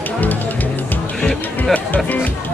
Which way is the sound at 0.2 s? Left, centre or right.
Left.